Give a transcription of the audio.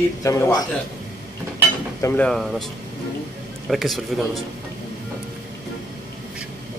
تعمل اوعى تاكل. تعمل إيه يا نصر؟ ركز في الفيديو يا نصر.